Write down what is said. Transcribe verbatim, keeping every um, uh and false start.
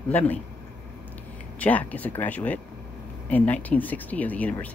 Lemley. Jack is a graduate in nineteen sixty of the University.